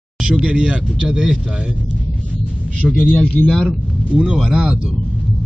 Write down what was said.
Yo quería, escuchate esta, Yo quería alquilar uno barato.